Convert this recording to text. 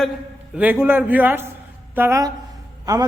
Regular viewers তারা।